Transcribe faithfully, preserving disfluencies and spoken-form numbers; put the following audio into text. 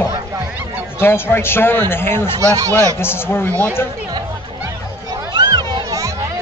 The dog's right shoulder and the handler's left leg. This is where we want them.